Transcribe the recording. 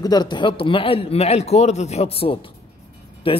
تقدر تحط مع ال chord تحط صوت.